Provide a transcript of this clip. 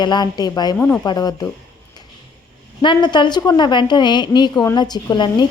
ఎలాంటి భయము నువ్వు పడవద్దు. నన్ను తలుచుకున్న వెంటనే నీకు ఉన్న చిక్కులన్నీ.